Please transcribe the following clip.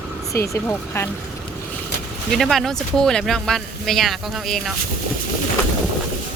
46,000 อยู่ในบ้านโนนสะพูแหละพี่น้อง บ้านแม่ย่าของเฮาเองเนาะ.